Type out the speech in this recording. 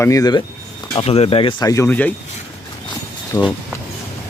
বানিয়ে দেবে আপনাদের ব্যাগের সাইজ অনুযায়ী। তো।